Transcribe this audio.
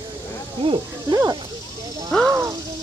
Ooh. Look.